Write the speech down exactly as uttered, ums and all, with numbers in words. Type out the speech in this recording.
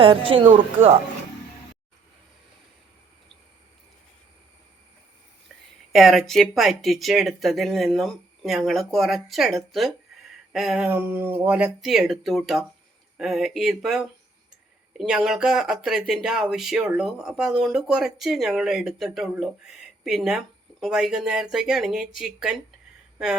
ഇറച്ചി നുറുക്കുക. ഇറച്ചി പറ്റിച്ചെടുത്തതിൽ നിന്നും ഞങ്ങൾ കുറച്ചെടുത്ത് ഒലത്തിയെടുത്തു കേട്ടോ. ഇപ്പോൾ ഞങ്ങൾക്ക് അത്രയത്തിന്റെ ആവശ്യമുള്ളൂ. അപ്പോൾ അതുകൊണ്ട് കുറച്ച് ഞങ്ങൾ എടുത്തിട്ടുള്ളൂ. പിന്നെ വൈകുന്നേരത്തേക്കാണെങ്കിൽ ചിക്കൻ.